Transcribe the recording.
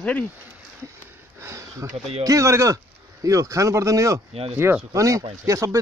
के गरेको यो खानु पर्दैन यो? अनि यहाँ सबै।